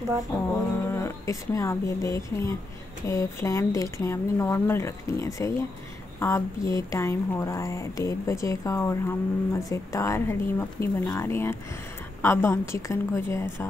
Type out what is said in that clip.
और इसमें आप ये देख रहे हैं कि फ्लेम देख लें, आपने नॉर्मल रखनी है, सही है। अब ये टाइम हो रहा है 1:30 बजे का और हम मज़ेदार हलीम अपनी बना रहे हैं। अब हम चिकन को जो है।